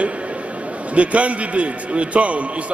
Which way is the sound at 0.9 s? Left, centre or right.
Right.